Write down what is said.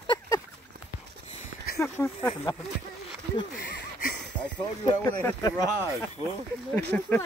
I told you I want to hit the rod, fool.